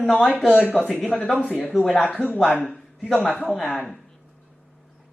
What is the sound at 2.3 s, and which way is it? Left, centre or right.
Speech, left.